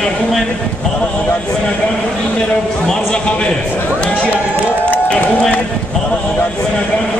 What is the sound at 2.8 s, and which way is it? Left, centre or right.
Speech, centre.